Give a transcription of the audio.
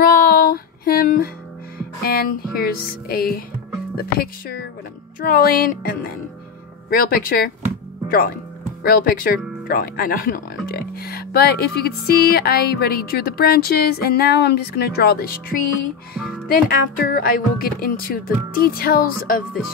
Draw him, and here's the picture, what I'm drawing, and then real picture, drawing, real picture, drawing. I don't know what I'm doing. But if you could see, I already drew the branches, and now I'm just going to draw this tree. Then after, I will get into the details of this.